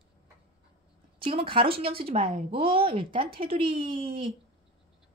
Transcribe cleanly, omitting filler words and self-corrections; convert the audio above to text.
지금은 가로 신경 쓰지 말고 일단 테두리.